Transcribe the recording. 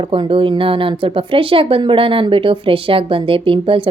ಮಾಡಿಕೊಂಡು ಇನ್ನು ನಾನು ಸ್ವಲ್ಪ ಫ್ರೆಶ್ ಆಗಿ ಬಂದ್ಬಿಡೋಣ ಅಂದ್ಬಿಟ್ಟು ಫ್ರೆಶ್ ಆಗಿ ಬಂದೆ. ಪಿಂಪಲ್ಸ್.